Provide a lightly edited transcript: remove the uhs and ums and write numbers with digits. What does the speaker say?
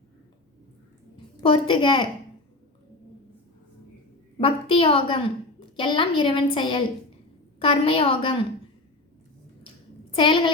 பொறுத்துக. பக்தி யோகம் எல்லாம் இறைவன் செயல். கர்மயோகம் செயல்களை.